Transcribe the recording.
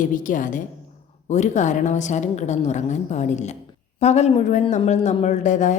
ജപിക്കാതെ ഒരു കാരണവശാലും കിടന്നുറങ്ങാൻ പാടില്ല. പകൽ മുഴുവൻ നമ്മൾ നമ്മളുടേതായ